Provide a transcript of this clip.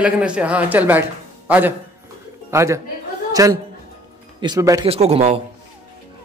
लगने से। हाँ चल बैठ, आजा आजा, चल इस पे बैठ के इसको घुमाओ।